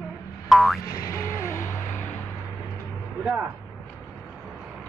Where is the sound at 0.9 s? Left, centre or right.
Left.